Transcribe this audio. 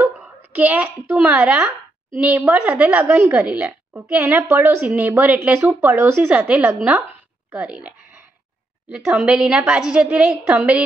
કે તું મારા નેબર સાથે લગ્ન કરી લે. ઓકે, એના પડોશી, નેબર એટલે શું? પડોશી સાથે લગ્ન કરી લે. એટલે થંબેલીના પાછી જતી રહી. થંબેલી.